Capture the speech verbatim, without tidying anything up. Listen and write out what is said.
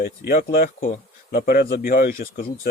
Як легко, наперед забігаючи, скажу це.